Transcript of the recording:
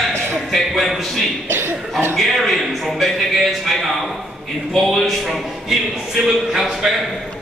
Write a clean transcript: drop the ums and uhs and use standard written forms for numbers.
From Tekwin Risi, Hungarian from Bendegúz Hajnal, in Polish from Philip Helfgott.